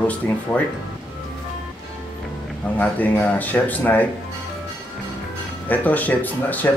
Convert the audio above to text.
Roasting fork, ang ating chef's knife. Ito, chef's